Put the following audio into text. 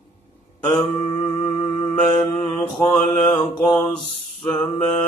أمن خلق السماوات.